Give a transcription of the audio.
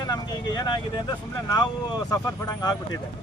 ನಮ್ಗೆ ಈಗ ಏನಾಗಿದೆ ಅಂದರೆ ಸುಮ್ಮನೆ ನಾವು ಸಫರ್ ಪಡಂಗೆ ಆಗ್ಬಿಟ್ಟಿದೆ.